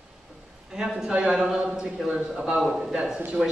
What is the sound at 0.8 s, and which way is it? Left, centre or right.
Speech, centre.